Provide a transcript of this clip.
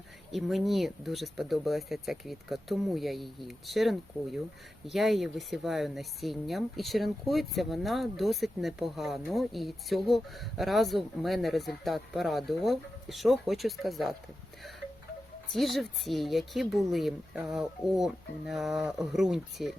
І мені дуже сподобалася ця квітка, тому я її черенкую, я її висіваю насінням, і черенкується вона досить непогано, і цього разу мене результат порадував. І що хочу сказати. Ті живці, які були у ґрунті.